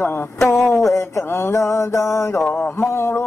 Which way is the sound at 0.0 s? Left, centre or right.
Left.